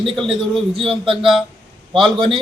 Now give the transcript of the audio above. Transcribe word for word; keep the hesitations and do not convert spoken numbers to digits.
ఎన్నికల నిధులు విజయవంతంగా పాల్గొని.